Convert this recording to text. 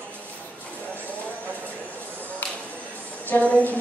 Gentlemen,